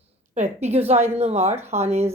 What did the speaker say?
Evet, bir göz aydını var hanenizde.